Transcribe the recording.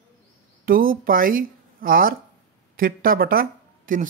2 pi are theta बटा 3।